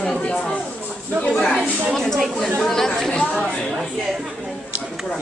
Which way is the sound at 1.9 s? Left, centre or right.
Centre.